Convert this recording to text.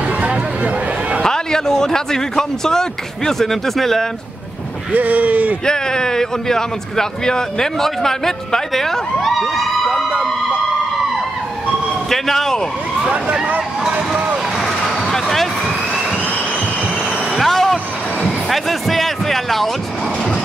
Hallihallo und herzlich willkommen zurück. Wir sind im Disneyland. Yay! Yay! Und wir haben uns gedacht, wir nehmen euch mal mit bei der Big Thunder Genau! Big Thunder Mountain Road. Es ist laut! Es ist sehr, sehr laut.